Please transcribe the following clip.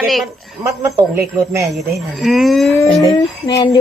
เลข มันตรงเลขรถแม่อยู่เด้ นั่นเด้ แม่นอยู่